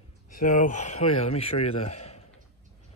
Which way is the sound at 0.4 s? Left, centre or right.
Left.